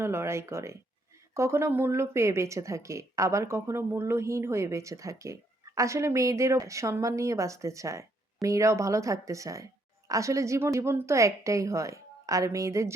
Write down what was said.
লড়াই করে। কখনো মূল্য পেয়ে বেঁচে থাকে, আবার কখনো মূল্যহীন হয়ে বেঁচে থাকে। আসলে মেয়েদেরও সম্মান নিয়ে বাঁচতে চায়, মেয়েরাও ভালো থাকতে চায়। আসলে জীবন জীবন তো একটাই হয়, আর মেয়েদের।